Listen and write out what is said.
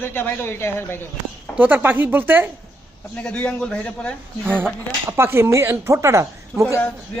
যেটা বাইরে এটা হ্যাঁ বাইরে হবে না। তোতার পাখি বলতে আপনাকে দুই আঙ্গুল ভেজে পড়ে নিচের পাখিটা। পাখি ঠোঁটটা মুখে। দুই।